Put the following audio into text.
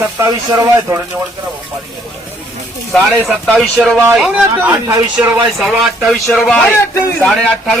2700 रुपये. थोडं निवड करा भाऊ, पाणी घ्या. 2750 रुपये, 2800 रुपये, 28.25 रुपये, 28.5.